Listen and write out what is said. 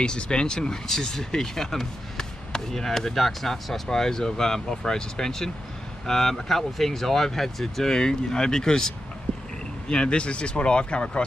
Suspension, which is the you know, the duck's nuts, I suppose, of off-road suspension. A couple of things I've had to do, you know, because you know, this is just what I've come across.